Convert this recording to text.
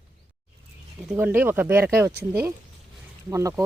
ఇదిగోండి ఒక బీరకాయ వచ్చింది మొన్న.